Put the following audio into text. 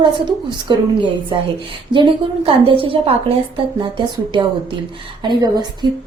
थोडासा तो कुस्करून घ्यायचा आहे, जेणेकरून कांद्याच्या ज्या पाकळ्या असतात ना त्या सुट्या होतील आणि व्यवस्थित.